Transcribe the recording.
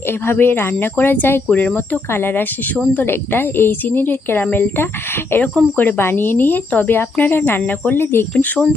এভাবে রান্না করা যায়, গুড়ের মতো কালার আসে সুন্দর একটা। এই চিনির ক্যারামেলটা এরকম করে বানিয়ে নিয়ে তবে আপনারা রান্না করলে দেখবেন সুন্দর।